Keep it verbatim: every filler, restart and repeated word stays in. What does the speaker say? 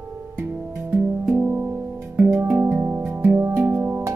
(no speech)